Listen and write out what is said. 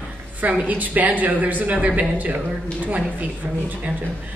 From each banjo, there's another banjo, or 20 feet from each banjo.